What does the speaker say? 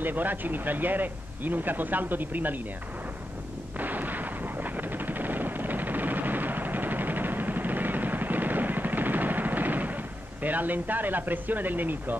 Le voraci mitragliere in un caposaldo di prima linea. Per allentare la pressione del nemico